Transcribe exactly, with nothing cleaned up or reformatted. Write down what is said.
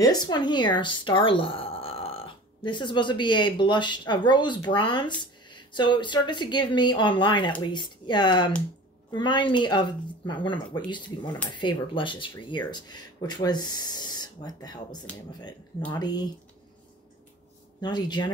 This one here, Starla. This is supposed to be a blush, a rose bronze. So it started to give me, online at least, um, remind me of my, one of my, what used to be one of my favorite blushes for years, which was, what the hell was the name of it? Naughty, Naughty Jennifer.